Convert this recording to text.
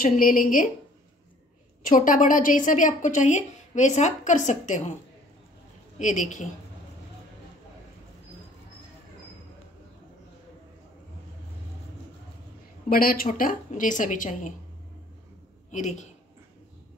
ले लेंगे, छोटा बड़ा जैसा भी आपको चाहिए वैसा आप कर सकते हो। ये देखिए, बड़ा छोटा जैसा भी चाहिए। ये देखिए।